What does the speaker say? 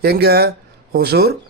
எங்கே? ஓசூர்.